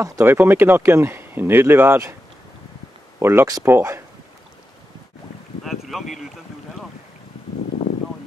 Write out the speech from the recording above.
Da er vi på Mikkelnakken i nydelig vær og laks på. Jeg tror han vil ut en tur til, da.